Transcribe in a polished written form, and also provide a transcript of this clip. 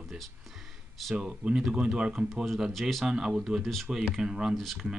This. So we need to go into our composer.json. I will do it this way. You can run this command.